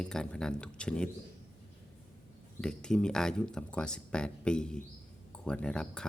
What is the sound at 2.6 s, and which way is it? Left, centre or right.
Speech, centre.